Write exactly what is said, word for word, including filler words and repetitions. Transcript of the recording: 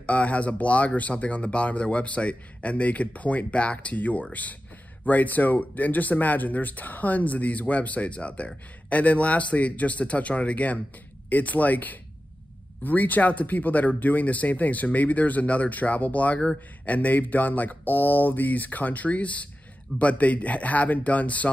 Uh, has a blog or something on the bottom of their website and they could point back to yours, right? So, and just imagine there's tons of these websites out there. And then lastly, just to touch on it again, it's like reach out to people that are doing the same thing. So maybe there's another travel blogger and they've done like all these countries, but they haven't done some.